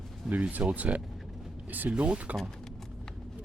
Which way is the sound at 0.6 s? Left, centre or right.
Right.